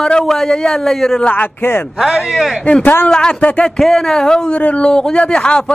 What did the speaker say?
Maro waayayaa la yidhi lacag keen. Intaan lacagta ka keenaa how yidhi luuqyadii xaafa.